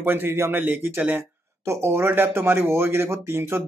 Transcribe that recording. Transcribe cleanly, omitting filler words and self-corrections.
3.3 हमने लेके चले हैं। तो ओवरऑल डेप्थ हमारी वो होगी देखो 300।